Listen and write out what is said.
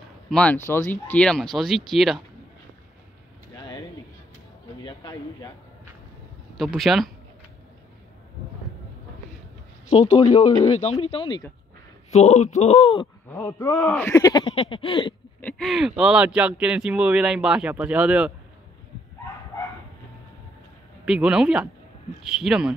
Mano, só ziqueira, mano. Só ziqueira. Já era, hein, Dica? O já caiu, já. Tô puxando. Soltou ali, dá um gritão, Dica. Soltou! Soltou! Olha lá o Thiago querendo se envolver lá embaixo, rapaziada. Pegou não, viado. Mentira, mano.